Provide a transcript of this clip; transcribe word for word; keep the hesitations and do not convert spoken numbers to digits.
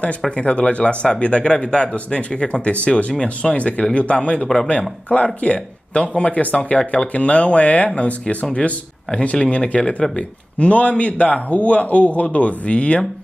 Para quem está do lado de lá saber da gravidade do acidente, o que que aconteceu, as dimensões daquilo ali, o tamanho do problema? Claro que é. Então, como a questão que é aquela que não é, não esqueçam disso, a gente elimina aqui a letra B. Nome da rua ou rodovia.